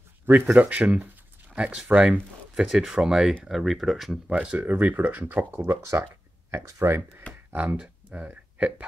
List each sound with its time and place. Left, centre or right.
0.6 s speech: right
2.5 s speech: centre
4.6 s speech: right
7.5 s speech: right